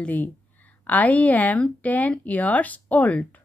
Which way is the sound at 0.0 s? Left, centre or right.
Left.